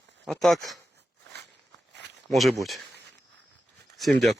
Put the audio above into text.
А так, може бути. Всім дякую.